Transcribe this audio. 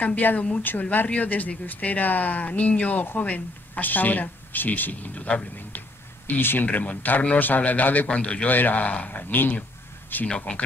Cambiado mucho el barrio desde que usted era niño o joven hasta ahora. Sí, indudablemente. Y sin remontarnos a la edad de cuando yo era niño, sino concretamente.